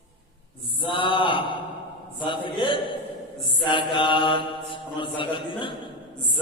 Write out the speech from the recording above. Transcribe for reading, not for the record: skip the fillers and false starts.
জা, জা থেকে যাকাত, আমার যাকাত দিই না।